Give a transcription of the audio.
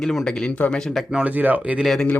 ഉണ്ടെങ്കിൽ, ഇൻഫർമേഷൻ ടെക്നോളജിയിലോ ഇതിലേതെങ്കിലും.